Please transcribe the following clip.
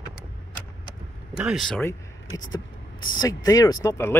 No, sorry, it's the seat there. It's not the left.